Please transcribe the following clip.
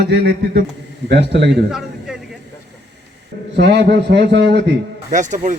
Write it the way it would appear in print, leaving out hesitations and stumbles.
যে নেতৃত্ব ব্যাসটা লাগিয়ে দেবেন। সহসভাপতি।